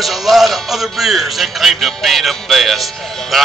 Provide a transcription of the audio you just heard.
There's a lot of other beers that claim to be the best, but